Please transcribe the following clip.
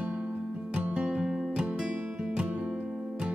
(no speech)